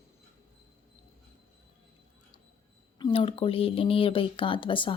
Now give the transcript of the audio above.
ನೋಡ್ಕೊಳ್ಳಿ, ಇಲ್ಲಿ ನೀರು ಬೇಕಾ ಅಥವಾ.